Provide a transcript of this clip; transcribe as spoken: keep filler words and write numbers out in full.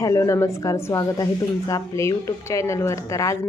Hello, नमस्कार, स्वागत आहे तुमचं आपल्या यूट्यूब चॅनलवर. तर आज मी.